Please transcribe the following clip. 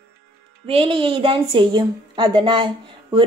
வேலையை தான் செய்யும். அதனால்.